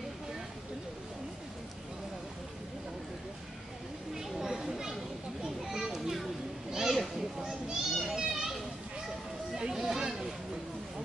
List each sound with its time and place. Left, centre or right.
4.2 s children playing: centre
7.4 s children playing: centre
9.6 s a sound: centre